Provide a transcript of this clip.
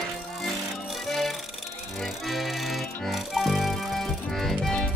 (no speech)